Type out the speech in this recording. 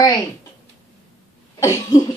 Break.